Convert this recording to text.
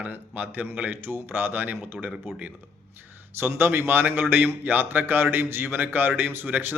മാധ്യമങ്ങൾ ഏറ്റവും പ്രാധാന്യത്തോടെ റിപ്പോർട്ട് ചെയ്യുന്നത്. സ്വന്തം വിമാനങ്ങളുടെയും യാത്രക്കാരുടെയും ജീവനക്കാരുടെയും സുരക്ഷിത.